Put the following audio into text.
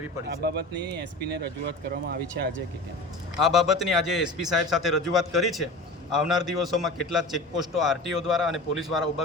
પડી આ છે. બાબતની એસપીને રજૂઆત કરવામાં આવી છે આજે કે કેમ? આ બાબતની આજે એસપી સાહેબ સાથે રજૂઆત કરી છે. આવનાર દિવસોમાં કેટલા ચેકપોસ્ટો આરટીઓ દ્વારા અને પોલીસવાળા ઊભા.